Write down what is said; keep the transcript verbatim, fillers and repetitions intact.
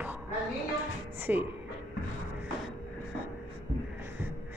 Sí.